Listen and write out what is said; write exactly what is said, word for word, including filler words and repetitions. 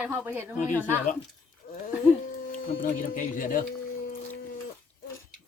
เฮาไปเห็น มันกินเสือบ่ มันเป็นกินน้ำแกงอยู่เสือเด้อ